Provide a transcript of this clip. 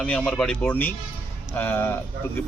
আমি আমার বাড়ি বর্ণি। টুঙ্গি।